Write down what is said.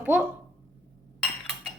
Po.